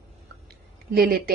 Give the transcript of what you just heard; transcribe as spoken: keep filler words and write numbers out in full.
ले लेते।